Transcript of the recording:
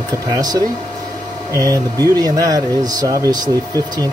Capacity. And the beauty in that is obviously 15